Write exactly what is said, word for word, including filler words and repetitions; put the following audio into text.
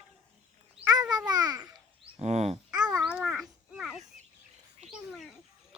আ বাবা। হুম। আ বাবা, মাছ, মাছ।